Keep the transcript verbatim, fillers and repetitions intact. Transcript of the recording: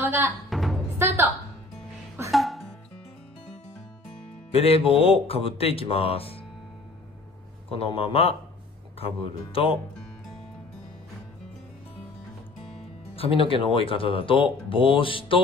動画スタート。ベレー帽をかぶっていきます。このままかぶると、髪の毛の多い方だと帽子と